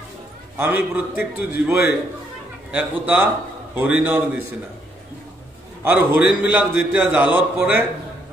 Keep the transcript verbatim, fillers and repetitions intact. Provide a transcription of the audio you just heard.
আমি প্ৰত্যেকটো জীৱই একোটা হৰিণৰ নিচিনা, আৰু হৰিণবিলাক যেতিয়া জালত পৰে।